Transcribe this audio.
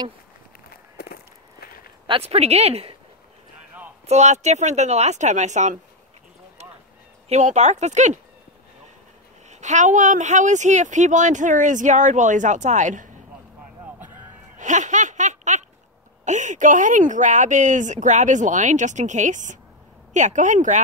That's pretty good. Yeah, I know. It's a lot different than the last time I saw him. He won't bark. He won't bark? That's good. Nope. How is he if people enter his yard while he's outside? We're about to find out. Go ahead and grab his line just in case. Yeah, go ahead and grab.